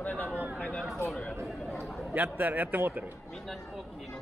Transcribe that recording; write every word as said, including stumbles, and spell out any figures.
この間もファイナルコールやってやったやってもうてる。みんな飛行機に乗。